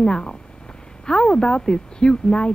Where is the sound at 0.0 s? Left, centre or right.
Left.